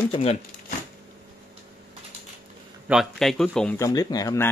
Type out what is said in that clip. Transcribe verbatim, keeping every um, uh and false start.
trăm nghìn. Rồi cây cuối cùng trong clip ngày hôm nay.